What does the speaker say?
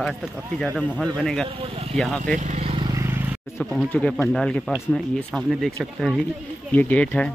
आज तो काफ़ी ज़्यादा माहौल बनेगा यहाँ पे। दोस्तों पहुँच चुके हैं पंडाल के पास में। ये सामने देख सकते हैं ये गेट है।